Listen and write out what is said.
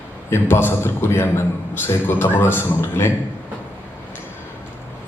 என் பாசத்திற்குரிய அண்ணன் சேகு தமிழரசன் அவர்களே.